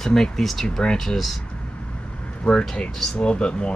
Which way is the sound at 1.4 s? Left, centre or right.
Left.